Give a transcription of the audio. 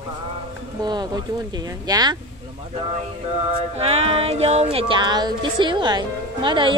Mưa cô chú anh chị ơi. Dạ. À, vô nhà chờ chút xíu rồi mới đi.